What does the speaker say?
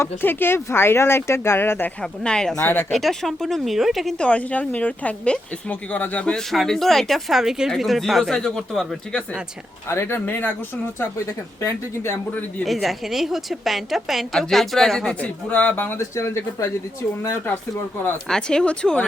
সব থেকে ভাইরাল একটা গারারা দেখাবো, নায়রা। নায়রা cut। এটা সম্পূর্ণ মিরর, এটা কিন্তু অরিজিনাল মিরর থাকবে। স্মোকি করা যাবে, খুব সুন্দর একটা ফ্যাব্রিকের ভিতরে পাবেন। জিরো সাইজও করতে পারবেন, ঠিক আছে? আচ্ছা। আর এটার মেইন আকর্ষণ হচ্ছে আপনি দেখেন প্যান্টে কিন্তু এমব্রয়ডারি দিয়ে দিচ্ছি। এই দেখেন, এই হচ্ছে প্যান্টটা, প্যান্টেও আর যেই কাজ করা হবে। প্রাইজে দিচ্ছি, পুরা বাংলাদেশ চ্যালেঞ্জ একটা প্রাইজে দিচ্ছি, অন্যায় টার্সেল ওয়ার্ক করা আছে। আচ্ছা, এই হচ্ছে।